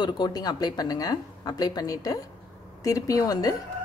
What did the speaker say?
ஒரு coating apply பண்ணுங்கள். Apply பண்ணிவிட்டு திருப்பியும் வந்து